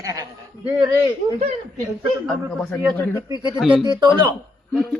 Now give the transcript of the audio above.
Diri. Ano nga ba sa certificate ng titulo?